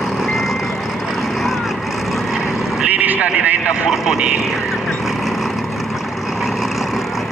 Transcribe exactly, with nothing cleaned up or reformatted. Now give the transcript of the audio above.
Liniștea dinaintea furtunii.